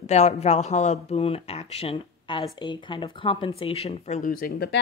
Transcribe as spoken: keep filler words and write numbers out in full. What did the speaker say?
Valhalla boon action as a kind of compensation for losing the battle.